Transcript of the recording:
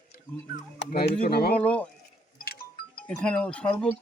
মেদিনীপুর বলো, এখানেও সর্বত্র।